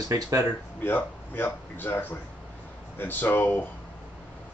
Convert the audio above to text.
Makes better. Yep, exactly. And so.